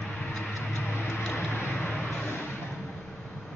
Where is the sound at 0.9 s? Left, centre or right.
Left.